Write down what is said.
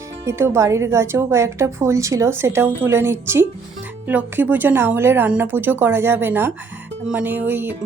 এই তো বাড়ির গাছেও কয়েকটা ফুল ছিল, সেটাও তুলে নিচ্ছি। লক্ষ্মী পুজো না হলে রান্না পুজো করা যাবে না, মানে ওই।